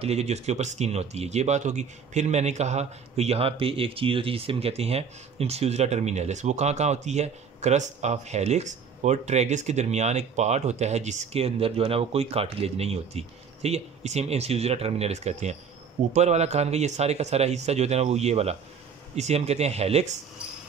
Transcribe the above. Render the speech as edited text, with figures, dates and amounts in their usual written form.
जो उसके ऊपर स्किन होती है, ये बात होगी। फिर मैंने कहा कि यहाँ पे एक चीज़ होती है जिसे हम कहते हैं इंसिजुरा टर्मिनलिस। वो कहाँ कहाँ होती है? Crust of helix और ट्रेगस के दरमियान एक पार्ट होता है जिसके अंदर जो है ना वो कोई कार्टिलेज नहीं होती, ठीक है, इसे हम इंसिजुरा टर्मिनलिस कहते हैं। ऊपर वाला कान का ये सारे का सारा हिस्सा जो होता है ना वो ये वाला, इसे हम कहते हैं हेलिक्स।